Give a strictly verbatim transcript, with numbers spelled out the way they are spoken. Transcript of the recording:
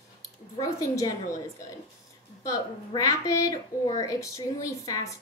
Growth in general is good, but rapid or extremely fast